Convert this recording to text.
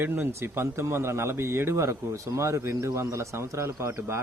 నుంచి 1947 వరకు సుమారు 200 సంవత్సరాల పాటు.